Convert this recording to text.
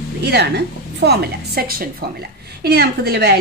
ഇതാണ് formula, section formula. ഇനി നമുക്കിതിൽ വാല്യൂ.